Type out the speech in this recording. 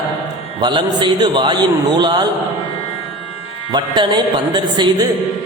வலம் செய்து வாயின் நூலால் வட்டனை பந்தர் செய்து.